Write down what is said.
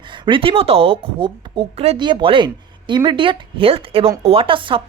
রীতিমতো ক্ষোভ উগরে দিয়ে বলেন, ইমিডিয়েট হেলথ এবং ওয়াটার।